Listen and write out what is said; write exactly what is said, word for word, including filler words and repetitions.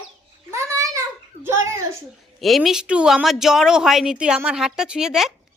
মামা, এই নাও জ্বরের ওষুধ। এই মিষ্টু, আমার জ্বরও হয়নি, তুই আমার হাতটা ছুঁয়ে দেখ।